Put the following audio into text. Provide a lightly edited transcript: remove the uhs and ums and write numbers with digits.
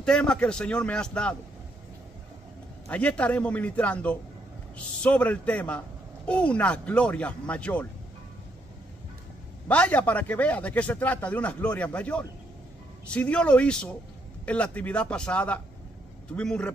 Tema que el Señor me ha dado. Allí estaremos ministrando sobre el tema una gloria mayor. Vaya para que vea de qué se trata de una gloria mayor. Si Dios lo hizo en la actividad pasada, tuvimos un